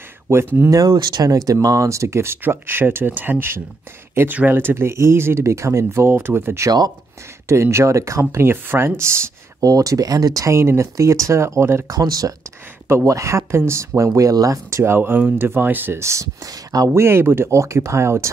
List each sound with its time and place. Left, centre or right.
0.7 s speech: right
2.4 s speech: right
7.4 s speech: right
9.6 s speech: right
11.9 s speech: right
12.8 s speech: right
14.7 s speech: right
16.0 s speech: right
16.9 s speech: right